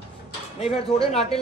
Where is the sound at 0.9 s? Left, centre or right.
Left.